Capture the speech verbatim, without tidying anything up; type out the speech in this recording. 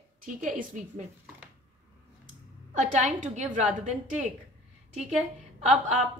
ठीक है, इस वीक में। A time to give rather than take, ठीक है। अब आप।